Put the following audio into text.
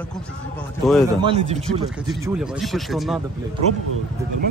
Кто это? Нормальная девчуля, девчуля, вообще что надо, блядь. Пробовала? Да нормально.